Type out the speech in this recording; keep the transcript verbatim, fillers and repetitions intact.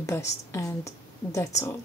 Best, and that's all.